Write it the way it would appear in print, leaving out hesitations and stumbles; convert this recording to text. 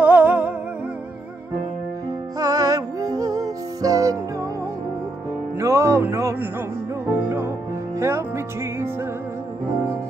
I will say no. No, no, no, no, no. Help me, Jesus.